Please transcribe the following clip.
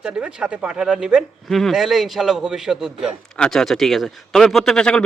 নেবেন, সাথে পাঁঠাটা নেবেন, তাহলে ইনশাল্লাহ ভবিষ্যৎ উজ্জ্বল। আচ্ছা আচ্ছা, ঠিক আছে। তবে প্রত্যেকটা ছাগল।